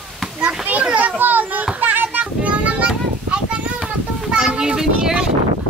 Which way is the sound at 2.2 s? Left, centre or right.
Right.